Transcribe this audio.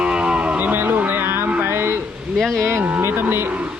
นี่แม่ลูกในอาร์มไปเลี้ยงเอง มีตำหนิ